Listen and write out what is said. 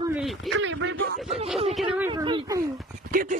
From me. Come here, baby. Get away from me. Get this.